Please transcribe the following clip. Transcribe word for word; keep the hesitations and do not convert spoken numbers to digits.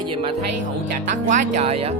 Gì mà thấy hũ trà tắc quá trời vậy?